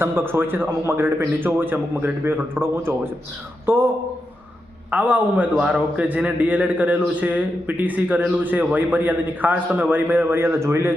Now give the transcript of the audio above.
સમકક્ષ હોય છે. અમુકમાં ગ્રેડ પે નીચો હોય છે, અમુકમાં ગ્રેડ પે થોડોક ઊંચો હોય છે. તો આવા ઉમેદવારો કે જેને ડીએલએડ કરેલું છે, પીટીસી કરેલું છે, વય મર્યાદાની ખાસ તમે વય મર્યાદા જોઈ લેજો.